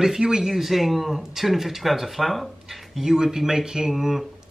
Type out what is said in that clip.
But if you were using 250 grams of flour, you would be making